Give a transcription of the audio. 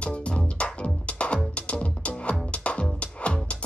(no speech)